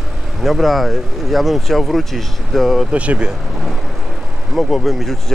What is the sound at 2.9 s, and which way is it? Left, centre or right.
Speech, right.